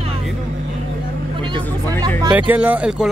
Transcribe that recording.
Porque se supone que... Ves que el color.